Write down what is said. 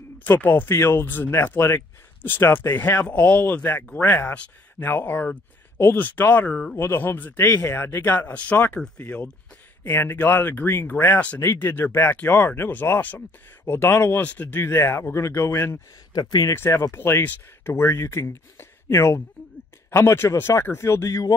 football fields and athletic stuff. They have all of that grass. Now, our oldest daughter, one of the homes that they had, they got a soccer field and a lot of the green grass, and they did their backyard, and it was awesome. Well, Donna wants to do that. We're going to go in to Phoenix, have a place to where you can, you know, how much of a soccer field do you